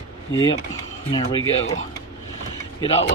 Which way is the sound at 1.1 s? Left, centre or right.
Centre.